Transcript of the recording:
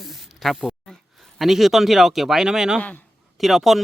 ครับผม อันนี้คือต้นที่เราเก็บไว้นะแม่เนาะ จ้ะ ที่เราพ่น